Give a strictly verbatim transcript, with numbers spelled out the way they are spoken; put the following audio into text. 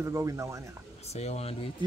We go win that one, yeah. So you want to do it?